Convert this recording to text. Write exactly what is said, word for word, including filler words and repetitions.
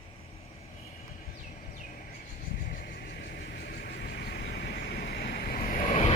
(no speech)